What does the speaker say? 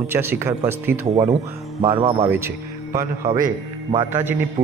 ઊંચા શિખર પર સ્થિત હોવાનું માનવામાં આવે છે. પણ હવે માતાજીની.